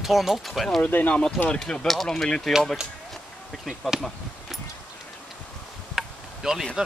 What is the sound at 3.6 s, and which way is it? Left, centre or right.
Speech, centre.